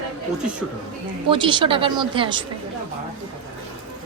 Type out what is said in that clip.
2500 টাকা। 2500 টাকার মধ্যে আসবে।